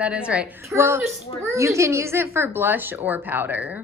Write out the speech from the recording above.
That is right. Well, you can use it for blush or powder.